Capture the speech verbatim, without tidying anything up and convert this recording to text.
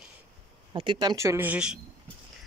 А ты там что лежишь?